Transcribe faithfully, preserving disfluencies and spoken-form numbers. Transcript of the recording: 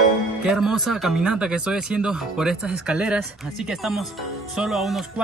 Qué hermosa caminata que estoy haciendo por estas escaleras. Así que estamos solo a unos cuatro.